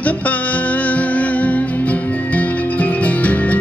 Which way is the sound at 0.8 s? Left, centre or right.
Left.